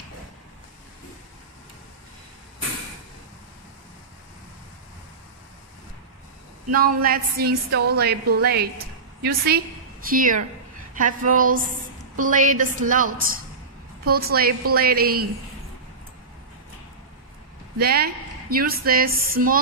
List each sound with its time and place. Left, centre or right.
6.7 s a woman's voice: right
14.0 s a woman's voice: right
17.7 s a woman's voice: right